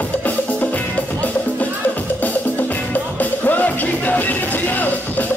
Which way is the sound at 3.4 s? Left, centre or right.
Left.